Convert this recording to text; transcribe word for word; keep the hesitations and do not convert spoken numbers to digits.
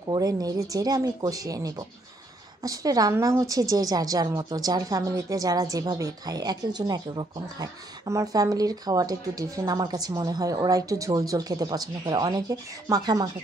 করে নেড়ে চেড়ে আমি কষিয়ে নেব। আসলে রান্না হচ্ছে যে যার যার মতো, যার ফ্যামিলিতে যারা যেভাবে খায়, এক একজন এক এক রকম খায়। আমার ফ্যামিলির খাওয়াটা একটু ডিফারেন্ট, আমার কাছে মনে হয় ওরা একটু ঝোল ঝোল খেতে পছন্দ করে, অনেকে মাখা মাখা।